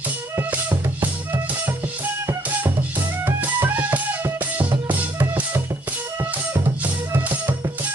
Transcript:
(no speech)